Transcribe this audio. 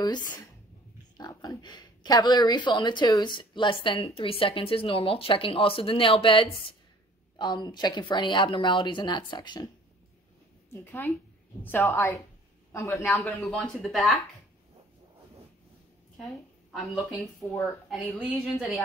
Not funny. Capillary refill on the toes, less than 3 seconds is normal. Checking also the nail beds, checking for any abnormalities in that section. Okay, so now I'm going to move on to the back. Okay, I'm looking for any lesions, any